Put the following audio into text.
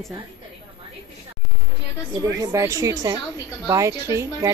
ये देखिए bed sheets हैं, बाय 3 गेट।